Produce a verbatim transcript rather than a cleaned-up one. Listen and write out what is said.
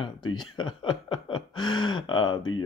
the uh, the.